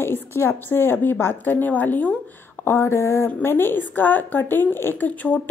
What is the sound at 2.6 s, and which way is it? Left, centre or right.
A woman's voice, left.